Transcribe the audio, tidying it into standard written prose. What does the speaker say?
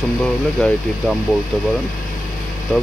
পছন্দ হলে গাড়িটির দাম বলতে পারেন। তবে।